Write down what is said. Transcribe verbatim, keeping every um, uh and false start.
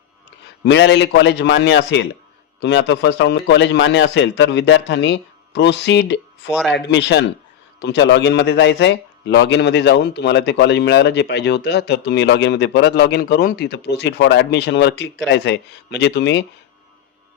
मिळालेले कॉलेज मान्य असेल, तुम्ही आता first round college मान्य असेल, तर विद्यार्थ्यांनी proceed for admission तुमच्या लॉग इनमध्ये जायचं आहे. लॉग इनमध्ये जाऊन तुम्हाला ते कॉलेज मिळालं जे पाहिजे होतं, तर तुम्ही लॉग इनमध्ये परत लॉग इन करून तिथं प्रोसीड फॉर ॲडमिशनवर क्लिक करायचं आहे. म्हणजे तुम्ही.